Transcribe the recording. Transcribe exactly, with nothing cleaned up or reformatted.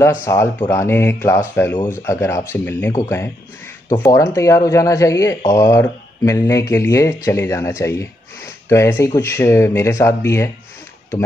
साल पुराने class fellows अगर आपसे मिलने को कहें तो फ़ौरन तैयार हो जाना चाहिए और मिलने के लिए चले जाना चाहिए। तो ऐसे ही कुछ मेरे साथ भी है। तो।